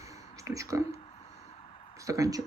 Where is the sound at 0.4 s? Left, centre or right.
Centre.